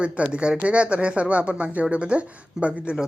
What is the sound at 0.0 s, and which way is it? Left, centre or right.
Speech, right.